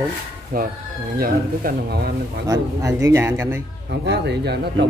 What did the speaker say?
Rồi, giờ anh cứ canh đồng hồ anh khoảng anh dưới nhà anh canh đi. Không có thì giờ nó trùng.